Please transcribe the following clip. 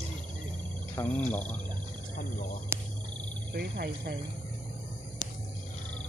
啃唔落啊！吞唔落啊！水太細。